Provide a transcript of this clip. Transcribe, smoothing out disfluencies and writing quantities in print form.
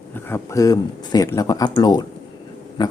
นะครับ เพิ่มเสร็จแล้วก็อัปโหลด